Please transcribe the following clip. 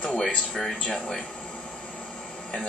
The waist very gently. And